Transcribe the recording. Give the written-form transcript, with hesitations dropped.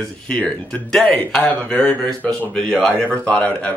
Here. And today I have a very, very special video. I never thought I would ever